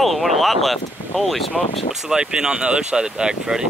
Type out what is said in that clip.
Oh, it went a lot left. Holy smokes. What's it like being on the other side of the bag, Freddie?